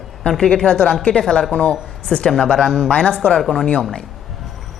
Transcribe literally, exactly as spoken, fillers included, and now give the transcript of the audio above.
কারণ ক্রিকেট খেলায় তো রান কেটে ফেলার কোনো সিস্টেম না বা রান মাইনাস করার কোনো নিয়ম নাই।